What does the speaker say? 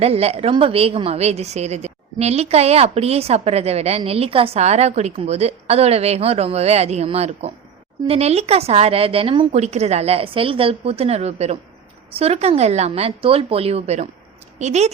உடல்ல ரொம்ப வேகமாகவே இது சேருது. நெல்லிக்காயை அப்படியே சாப்பிட்றத விட நெல்லிக்காய் சாறாக குடிக்கும்போது அதோட வேகம் ரொம்பவே அதிகமாக இருக்கும். இந்த நெல்லிக்காய் சாறை தினமும் குடிக்கிறதால செல்கள் புத்துணர்வு பெறும், சுருக்கங்கள் இல்லாமல் தோல் பொலிவு பெறும். இதே.